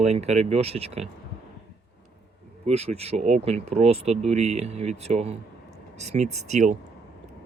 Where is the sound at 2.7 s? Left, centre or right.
Right.